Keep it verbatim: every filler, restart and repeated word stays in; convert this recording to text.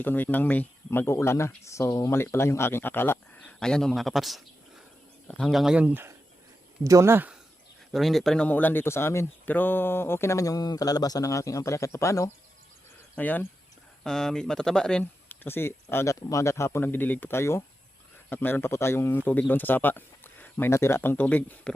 Second week ng May, mag-uulan na. So mali pala yung aking akala. Ayan o mga kapaps. At hanggang ngayon, June na. Pero hindi pa rin umuulan dito sa amin. Pero okay naman yung kalalabasan ng aking ampalaya kahit paano. Ayan. Uh, matataba rin. Kasi agat, umagat hapon nagdidilig po tayo. At mayroon pa po tayong tubig doon sa sapa. May natira pang tubig. Pero